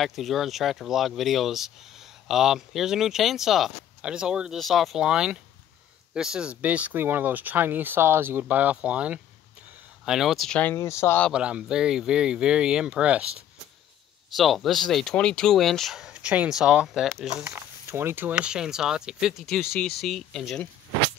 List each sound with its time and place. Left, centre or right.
0.0 s speech: centre
14.3 s speech: centre